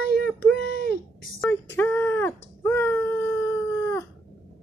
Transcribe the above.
Fire breaks! My cat! Ah!